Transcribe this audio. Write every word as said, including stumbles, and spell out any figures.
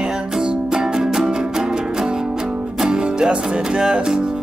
Dust to dust.